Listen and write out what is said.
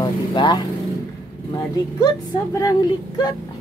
O, diba? Malikot, sobrang likot.